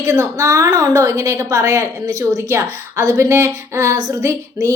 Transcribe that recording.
നാണമുണ്ടോ ഇങ്ങനെയൊക്കെ പറയാൻ എന്ന് ചോദിക്കുക. അത് പിന്നെ ശ്രുതി, നീ